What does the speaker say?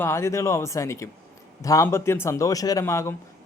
ബാധ്യതകളും അവസാനിക്കും. ദാമ്പത്യം സന്തോഷകരമാകും.